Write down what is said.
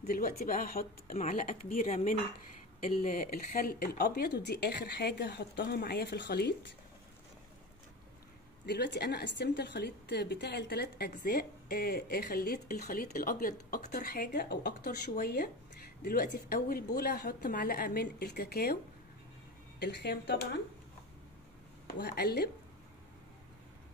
دلوقتي بقى هحط معلقة كبيرة من الخل الأبيض، ودي آخر حاجة هحطها معايا في الخليط. دلوقتي أنا قسمت الخليط بتاعي لثلاث أجزاء، خليت الخليط الأبيض أكتر حاجة أو أكتر شوية. دلوقتي في أول بولة هحط معلقة من الكاكاو الخام طبعا، وهقلب.